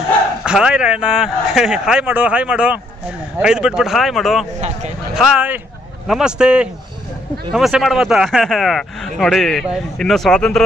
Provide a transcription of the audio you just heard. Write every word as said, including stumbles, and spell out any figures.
Hi Rayanna, hi ಮಾಡು, hi ಮಾಡು, ಐದು ಬಿಟ್ಬಿಟ್ಟು ಹಾಯ್ ಮಾಡು. ಹಾಯ್, ನಮಸ್ತೆ, ನಮಸ್ತೆ ಮಾಡು ಮತ್ತ. ನೋಡಿ, ಇನ್ನು ಸ್ವಾತಂತ್ರ್ಯ.